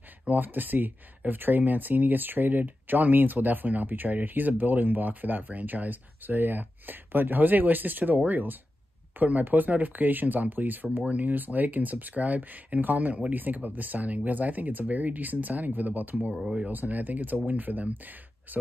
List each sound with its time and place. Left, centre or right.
0.3 s speech: right